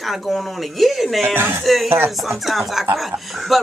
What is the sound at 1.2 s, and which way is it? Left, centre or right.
Speech, right.